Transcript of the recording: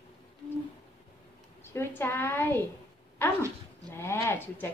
ชูใจ อ้ำแน่ชูใจ